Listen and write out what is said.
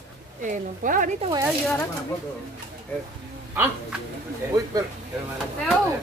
No puedo ahorita, voy a ayudar a... Ah, uy, pero...